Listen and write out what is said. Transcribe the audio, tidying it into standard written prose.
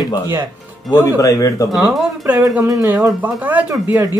किया है, वो भी प्राइवेट कंपनी। हाँ, वो भी प्राइवेट कंपनी ने। और बाकायदा जो DRDO।